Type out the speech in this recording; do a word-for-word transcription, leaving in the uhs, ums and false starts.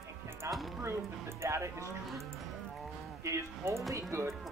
And cannot prove that the data is truthful. It is only good for